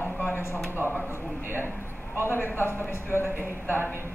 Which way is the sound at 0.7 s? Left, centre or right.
Left.